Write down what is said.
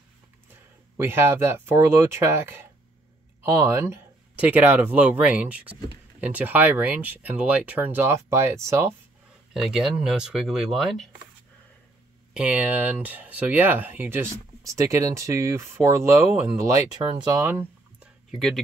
We have that 4 low track on. Take it out of low range into high range, and the light turns off by itself. And again, no squiggly line. And so yeah, you just stick it into 4 low and the light turns on. You're good to